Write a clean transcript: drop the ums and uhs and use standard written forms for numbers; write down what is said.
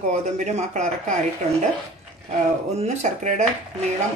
ഗോതമ്പിനും ആ കളറൊക്കെ ആയിട്ടുണ്ട്. ഒന്ന് ശർക്കരയുടെ നീളം.